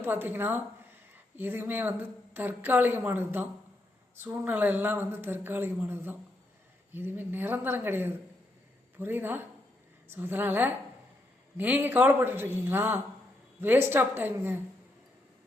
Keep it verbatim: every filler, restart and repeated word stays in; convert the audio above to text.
பார்த்தீங்கன்னா எதுவுமே வந்து தற்காலிகமானது தான். சூழ்நிலை எல்லாம் வந்து தற்காலிகமானது தான், எதுவுமே நிரந்தரம் கிடையாது. புரியுதா? ஸோ அதனால் நீங்கள் கவலைப்பட்டுட்ருக்கீங்களா? Waste of டைமுங்க.